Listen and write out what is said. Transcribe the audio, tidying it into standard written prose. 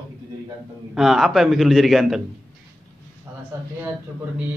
Itu jadi ganteng gitu. Nah, apa yang bikin lu jadi ganteng? Salah satunya cukur di